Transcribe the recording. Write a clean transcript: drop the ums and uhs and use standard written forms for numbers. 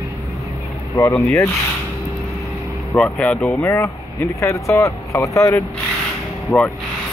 Right on the edge. Right power door mirror, indicator type, color coded. Right.